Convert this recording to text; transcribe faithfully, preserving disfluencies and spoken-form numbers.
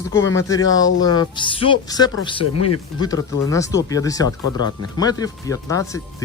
Матеріал, все, все про все ми витратили на сто п'ятдесят квадратних метрів п'ятнадцять.